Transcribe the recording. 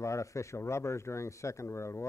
Artificial rubbers during Second World War.